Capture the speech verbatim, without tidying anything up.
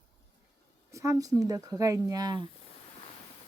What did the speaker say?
삼순이 너 거가 있냐?